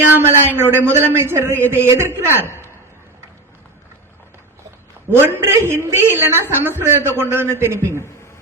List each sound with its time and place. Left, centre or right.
0.2 s a man's voice: right
5.2 s a man's voice: right